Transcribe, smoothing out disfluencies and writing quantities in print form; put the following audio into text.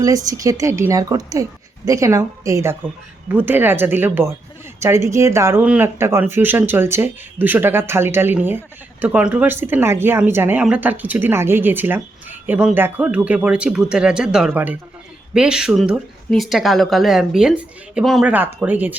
চলে এসেছি খেতে, ডিনার করতে। দেখে নাও, এই দেখো ভূতের রাজা দিল বর। চারিদিকে দারুণ একটা কনফিউশন চলছে 200 টাকার থালি টালি নিয়ে। তো কন্ট্রোভার্সিতে না গিয়ে আমি জানাই, আমরা তার কিছুদিন আগেই গেছিলাম এবং দেখো ঢুকে পড়েছি ভূতের রাজার দরবারে। বেশ সুন্দর, নিচটা কালো কালো অ্যাম্বিয়েন্স, এবং আমরা রাত করে গেছি।